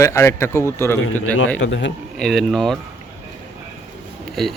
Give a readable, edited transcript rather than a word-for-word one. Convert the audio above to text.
আরেকটা কবুতর আমি একটু দেখাই। নটটা দেখেন। এই যে নর।